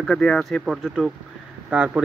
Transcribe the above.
দেওয়া আছে পর্যটক, তারপরে।